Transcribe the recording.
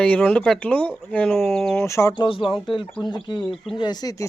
ఈ రెండు పెట్టలు నేను short nose long tile పుంజేసి.